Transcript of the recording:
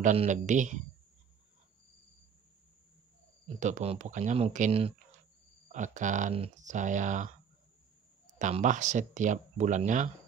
Bulan lebih. Untuk pemupukannya mungkin akan saya tambah setiap bulannya.